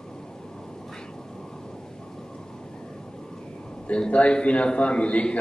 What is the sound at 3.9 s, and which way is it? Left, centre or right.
A man's voice, left.